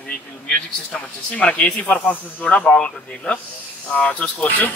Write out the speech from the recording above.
Vehicle music system వచ్చేసి మనకి AC performance కూడా బాగుంటుంది దీనిలో, చూసుకోవచ్చు.